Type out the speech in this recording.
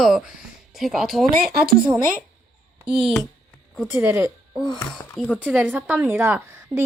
제가 아주 전에 이 거치대를 샀답니다. 근데.